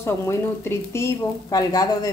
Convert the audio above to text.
Muy nutritivo, cargado de